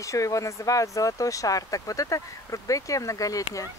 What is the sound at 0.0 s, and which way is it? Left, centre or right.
Speech, left.